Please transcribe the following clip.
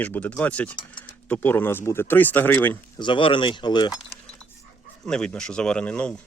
Ніж буде 20, топор у нас буде 300 гривень, заварений, але не видно, що заварений. Ну,